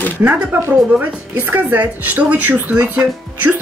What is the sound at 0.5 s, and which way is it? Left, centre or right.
A woman's voice, right.